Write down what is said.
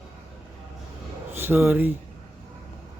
Sorry.